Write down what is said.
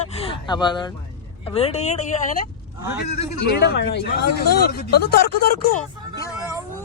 അപ്പൊ അതുകൊണ്ട് വീട് അങ്ങനെ ഈടെ മഴ. അല്ലോ, ഒന്ന് തുറക്കു തുറക്കൂ.